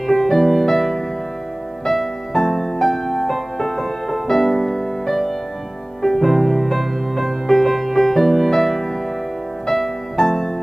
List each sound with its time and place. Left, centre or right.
0.0 s music: centre